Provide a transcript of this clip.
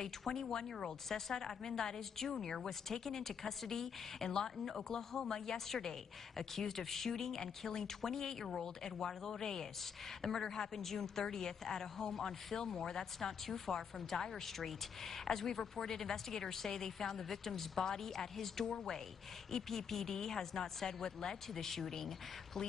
A 21-year-old Cesar Armendariz Jr. was taken into custody in Lawton, Oklahoma yesterday, accused of shooting and killing 28-year-old Eduardo Reyes. The murder happened June 30th at a home on Fillmore. That's not too far from Dyer Street. As we've reported, investigators say they found the victim's body at his doorway. EPPD has not said what led to the shooting. Police